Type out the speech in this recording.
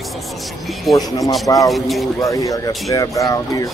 Portion of my bowel removed right here. I got stabbed down here.